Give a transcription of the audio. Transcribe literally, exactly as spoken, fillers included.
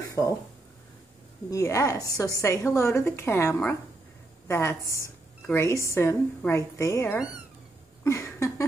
Yes, so say hello to the camera. That's Grayson right there.